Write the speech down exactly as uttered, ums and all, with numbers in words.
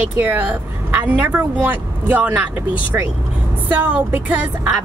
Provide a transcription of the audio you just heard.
Care of. I never want y'all not to be straight. So because I